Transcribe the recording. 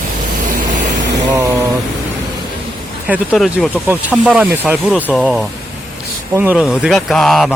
해도 떨어지고 조금 찬바람이 살 불어서 오늘은 어디 갈까?